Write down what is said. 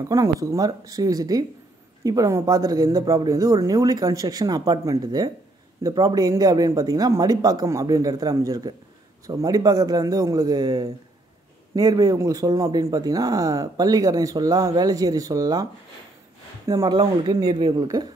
வணக்கம், நான் உங்கள் சுகுமார், ஸ்ரீ சிட்டி. இப்போ நம்ம பார்த்துருக்க இந்த ப்ராப்பர்ட்டி வந்து ஒரு newly construction apartment. இது இந்த ப்ராப்பர்ட்டி எங்கே அப்படின்னு பார்த்தீங்கன்னா மடிப்பாக்கம் அப்படின்ற இடத்துல அமைஞ்சிருக்கு. ஸோ மடிப்பாக்கத்தில் வந்து உங்களுக்கு நியர்பை உங்களுக்கு சொல்லணும் அப்படின்னு பார்த்தீங்கன்னா பள்ளிக்கரணை சொல்லலாம், வேளச்சேரி சொல்லலாம். இந்த மாதிரிலாம் உங்களுக்கு நியர்பை உங்களுக்கு.